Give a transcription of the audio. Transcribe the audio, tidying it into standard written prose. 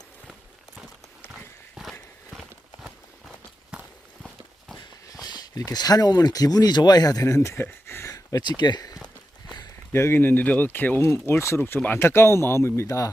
이렇게 산에 오면 기분이 좋아야 되는데 어찌게 여기는 이렇게 올수록 좀 안타까운 마음입니다.